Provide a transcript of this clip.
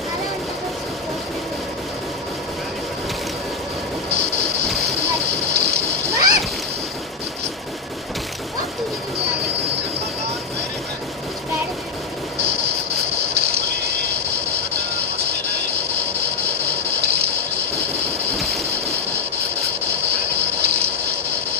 आधा घंटा तो स्पोर्ट्समैन हो। मर मर। बहुत तुझे तो आ गया। कुछ बैड हो।